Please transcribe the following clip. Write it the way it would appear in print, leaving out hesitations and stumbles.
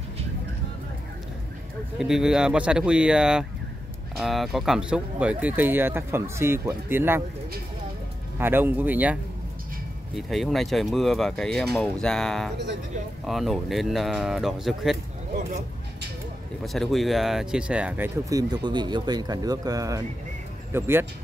Thì Bonsai Đức Huy có cảm xúc bởi cái cây tác phẩm si của anh Tiến Năng Hà Đông quý vị nhé. Thì thấy hôm nay trời mưa và cái màu da nổi lên đỏ rực hết. Thì Bonsai Đức Huy chia sẻ cái thước phim cho quý vị yêu kênh cả nước được biết.